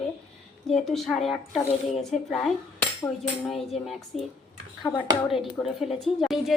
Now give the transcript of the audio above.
যেহেতু 8:30 বেজে গেছে প্রায়, ওই জন্য এই যে ম্যাক্সির খাবারটাও রেডি করে ফেলেছি। নিজে।